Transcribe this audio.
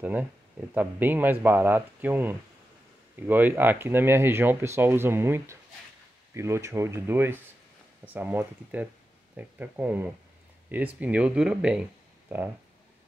Né? Ele tá bem mais barato que um. Igual aqui na minha região o pessoal usa muito Pilot Road 2. Essa moto aqui até tá com uma. Esse pneu dura bem, tá?